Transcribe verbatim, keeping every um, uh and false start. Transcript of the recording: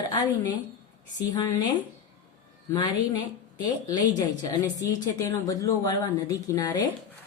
આવીને સિંહણને મારીને તે લઈ જાય છે અને સિંહ છે તેનો બદલો વાળવા નદી કિનારે.